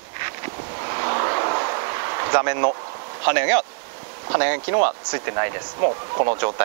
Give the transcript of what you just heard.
座面の跳ね上げ機能はついてないです。もうこの状態。